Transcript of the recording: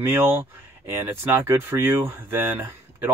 Meal and it's not good for you, then it